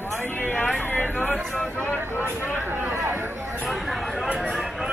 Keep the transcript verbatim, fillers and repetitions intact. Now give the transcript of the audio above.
आइए आइए दोस्तों दोस्तों दोस्तों।